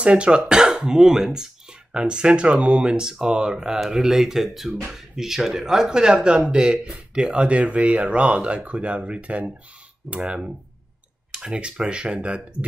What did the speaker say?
Central moments and central moments are related to each other. I could have done the other way around. I could have written an expression that